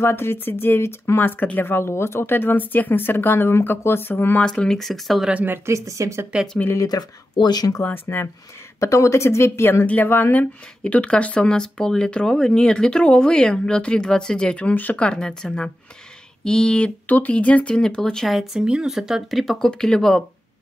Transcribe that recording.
2,39. Маска для волос от Advanced Technics с аргановым кокосовым маслом XXL размер 375 мл. Очень классная. Потом вот эти две пены для ванны. И тут, кажется, у нас пол-литровые. Нет, литровые. За 3,29. Шикарная цена. И тут единственный получается минус. Это при покупке любого.